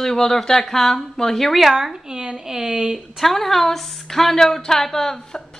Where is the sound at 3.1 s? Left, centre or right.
Centre.